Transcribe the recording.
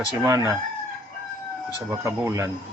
Semana, usa ba ka bulan.